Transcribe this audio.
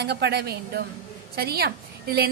வழங்கப்பட வேண்டும். சரியா? இதுல.